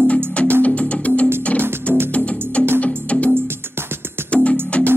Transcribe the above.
(no speech)